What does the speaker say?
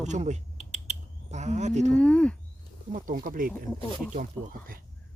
ผู้ชมเว้ย ป๊าดติโถ คือมาตรงกับเลขอันที่จอมปลวกครับแท้